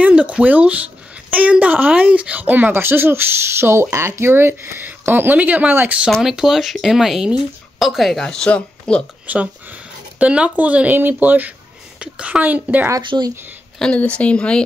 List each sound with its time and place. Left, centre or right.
0.0 s speech: right
2.8 s speech: right
6.2 s speech: centre
8.2 s speech: centre
9.2 s a woman's voice: right
13.1 s speech: right
13.9 s speech: left